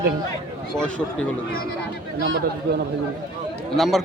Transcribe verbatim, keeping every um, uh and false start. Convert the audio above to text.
পঁয়ষট্টি হলে দিবে। নাম্বারটা দিতে না ভাই। নাম্বার।